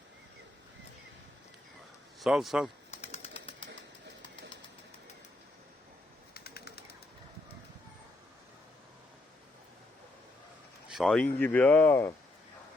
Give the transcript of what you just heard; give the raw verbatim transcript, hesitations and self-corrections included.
Sal sal. Şahin gibi ha.